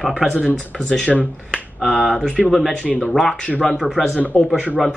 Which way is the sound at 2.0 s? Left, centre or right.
Centre.